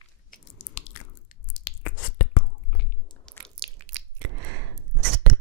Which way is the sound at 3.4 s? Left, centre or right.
Right.